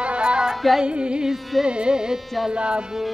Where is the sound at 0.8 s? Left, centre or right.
Right.